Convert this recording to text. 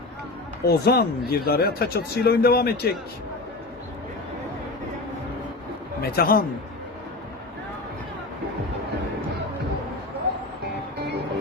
Ozan girdi araya, taç atışıyla oyun devam edecek. Metehan.